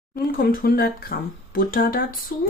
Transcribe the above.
Nun kommt 100 Gramm Butter dazu.